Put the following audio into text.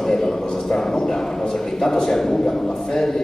Bella, una cosa strana, non è una cosa che intanto si allunga, non la afferri.